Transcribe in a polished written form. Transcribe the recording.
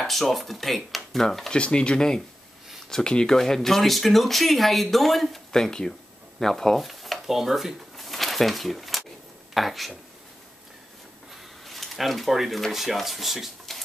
Off the tape. No, just need your name. So can you go ahead and just Tony Scanucci, how you doing? Thank you. Now, Paul. Paul Murphy. Thank you. Action. Adam partied and raced yachts for 6.